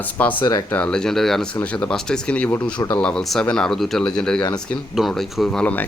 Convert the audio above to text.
স্পাসের একটা লেজেন্ডারি গান স্কিনের সাথে 5টা স্কিন, ইভো 2 শোটার লেভেল 7, আরও দুইটা লেজেন্ডারি গান স্কিন, দুটোটাই খুবই ভালো।